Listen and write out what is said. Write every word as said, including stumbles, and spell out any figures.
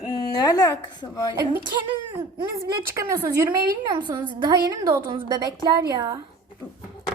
Ne alakası var ya? E, Bir kendiniz bile çıkamıyorsunuz. Yürümeyi bilmiyor musunuz? Daha yeni mi doğdunuz bebekler ya?